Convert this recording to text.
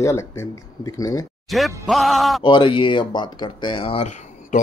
लगते हैं दिखने में। और ये अब बात करते हैं यार।